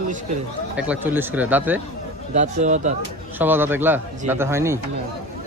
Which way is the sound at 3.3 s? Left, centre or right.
Centre.